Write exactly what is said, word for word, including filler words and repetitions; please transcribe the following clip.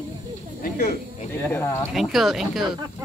Anchor. Ankle, ankle.